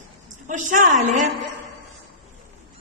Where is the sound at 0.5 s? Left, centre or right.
Right.